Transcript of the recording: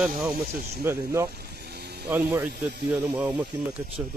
ها هما الجمال هنا، المعدات ديالهم ها هما كما كتشاهدوا.